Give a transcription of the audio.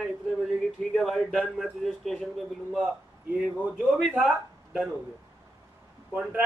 इतने बजे की, ठीक है भाई डन, मैं तुझे स्टेशन पे मिलूंगा, ये वो जो भी था डन हो गया। कॉन्ट्रैक्ट।